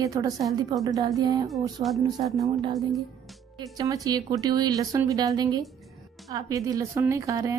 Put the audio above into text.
ये थोड़ा सा हल्दी पाउडर डाल दिया है और स्वाद अनुसार नमक डाल देंगे। 1 चम्मच ये कूटी हुई लहसुन भी डाल देंगे। आप यदि लहसुन नहीं खा रहे हैं।